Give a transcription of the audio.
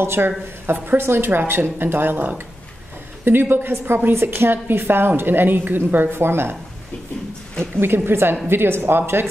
Culture of personal interaction and dialogue. The new book has properties that can't be found in any Gutenberg format. We can present videos of objects.